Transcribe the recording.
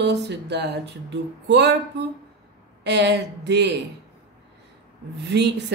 Velocidade do corpo é de